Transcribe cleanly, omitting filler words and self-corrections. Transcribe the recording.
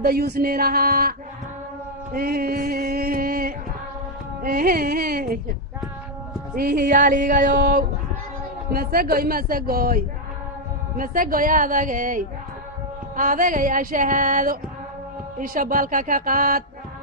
Dayuusnin ahaa yaaligayow, masagoy, masagoy, masagoy, adagay, adagay, ashahaado isha balka ka qaad.